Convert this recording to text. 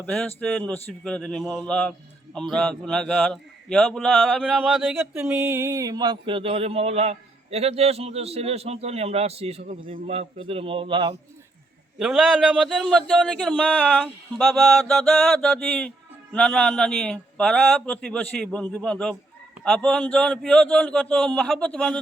বেহেশতে নসিব করে দিন মওলা। আমরা গুনাহগার, ইয়া রাব্বুল আলামিন, আমাদেরকে তুমি মাফ করে দেও রে মওলা। এখানে যে সমস্ত ছেলে সন্তান আমরা আসছি, সকলকে তুমি মাফ করে দেও রে মওলা। রব্বুল আলামিন, আমাদের মধ্যে অনেকের মা বাবা, দাদা দাদি, নানা নানি, পাড়া প্রতিবেশী, বন্ধু বান্ধব, আপনজন প্রিয়জন, কত মহাব্বত বান্ধব।